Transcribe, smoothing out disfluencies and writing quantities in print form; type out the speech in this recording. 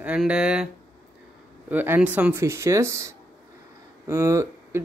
And some fishes.